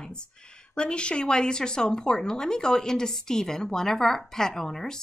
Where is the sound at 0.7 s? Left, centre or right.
Centre.